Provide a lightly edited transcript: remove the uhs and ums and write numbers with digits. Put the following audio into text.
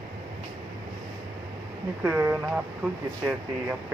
นี่คือนะครับธุรกิจ JC ครับ